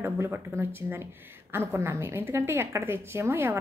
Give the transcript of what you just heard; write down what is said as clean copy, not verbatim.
డబ్బులు పట్టుకుని వచ్చిందని అనుకున్నాం మేము. ఎందుకంటే ఎక్కడ తెచ్చామో ఎవరు.